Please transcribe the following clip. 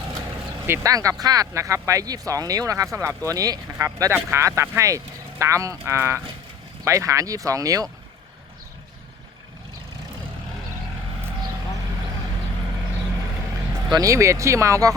ติดตั้งกับคาดนะครับใบ 22 นิ้วนะครับสำหรับตัวนี้นะครับ ระดับขาตัดให้ตาม ใบผาน 22 นิ้ว ตัวนี้เวทขี้เมาก็